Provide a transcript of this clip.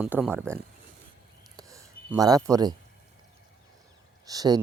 মন্ত্র মারবেন। মারার পরে সেই।